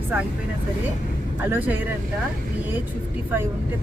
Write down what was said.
ఆగిపోయినా సరే అలో చేయరంట. మీ ఏజ్ 55 ఉంటే.